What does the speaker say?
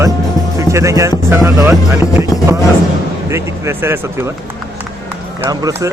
Türkiye'den gelen insanlar da var. Hani bileklik falan da, bileklik vesaire satıyorlar. Yani burası.